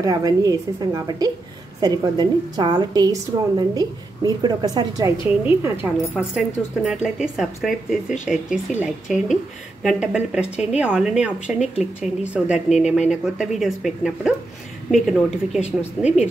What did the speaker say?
అవన్నీ వేసేసాం కాబట్టి సరిపోద్దండి. చాలా టేస్ట్గా ఉందండి. మీరు కూడా ఒకసారి ట్రై చేయండి. నా channel first time చూస్తున్నట్లయితే సబ్స్క్రైబ్ చేసి, షేర్ చేసి, లైక్ చేయండి. గంట బెల్ ప్రెస్ చేయండి. ఆల్ అనే ఆప్షన్ని క్లిక్ చేయండి. సో that నేను ఏమైనా కొత్త వీడియోస్ పెట్టినప్పుడు మీకు నోటిఫికేషన్ వస్తుంది. మీరు.